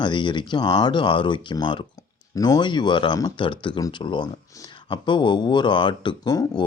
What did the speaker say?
அதிகரிக்கும், ஆடு ஆரோக்கியமாக இருக்கும், நோய் வராமல் தடுத்துக்குன்னு சொல்லுவாங்க. அப்போ ஒவ்வொரு ஆட்டுக்கும்.